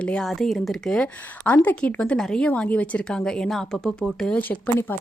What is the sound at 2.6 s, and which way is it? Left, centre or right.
Speech, left.